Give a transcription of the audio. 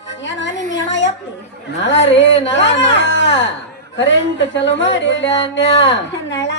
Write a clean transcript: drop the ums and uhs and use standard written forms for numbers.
ಏನೋ ನಿನ್ನ ಹೆಣ ಎತ್ಲಿ. ನಳ ರೀ, ನಳ ನಳ. ಕರೆಂಟ್ ಚಾಲೂ ಮಾಡಿ ಅನ್ಯ. ನಳ.